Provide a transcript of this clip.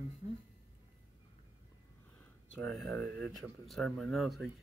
Sorry, I had an itch up inside my nose. I